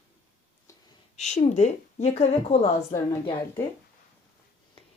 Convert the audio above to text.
Şimdi yaka ve kol ağızlarına geldi.